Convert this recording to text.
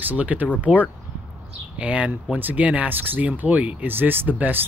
A look at the report and once again asks the employee, is this the best